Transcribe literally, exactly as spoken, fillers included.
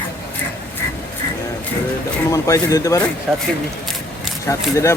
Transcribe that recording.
হ্যাঁ, এটা অনুমান কয় কেজি হতে পারে? সাত কেজি। সাত কেজি। এটা।